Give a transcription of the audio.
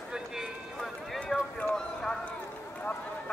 口2分14秒28。